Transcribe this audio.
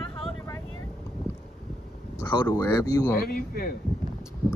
Hold it right here. Hold it wherever you want. Wherever you feel.